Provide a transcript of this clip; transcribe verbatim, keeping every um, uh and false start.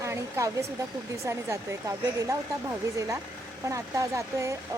आणि काव्यसुद्धा खूप दिवसांनी जातोय. काव्य गेला होता भाऊबीजेला, पण आता जातोय.